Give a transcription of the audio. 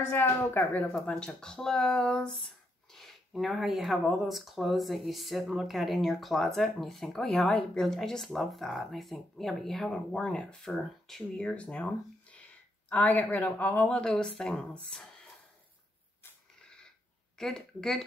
Out, got rid of a bunch of clothes. You know how you have all those clothes that you sit and look at in your closet and you think, oh yeah, I just love that. And I think, yeah, but you haven't worn it for 2 years now. I got rid of all of those things. Good, good.